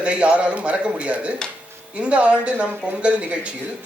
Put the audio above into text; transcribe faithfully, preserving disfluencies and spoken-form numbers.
யாராலும் மறக்க முடியாது. இந்த ஆண்டு நம் பொங்கல் நிகழ்ச்சியில்.